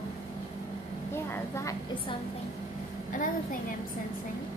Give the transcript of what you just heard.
Yeah, that is something. Another thing I'm sensing.